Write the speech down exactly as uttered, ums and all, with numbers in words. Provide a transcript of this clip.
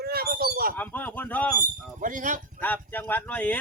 มาส่งว่า อำเภอพนทอง สวัสดีครับ ครับจังหวัดร้อยเอ็ด